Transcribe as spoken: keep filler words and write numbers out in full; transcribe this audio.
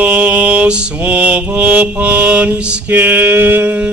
Słowo Pańskie.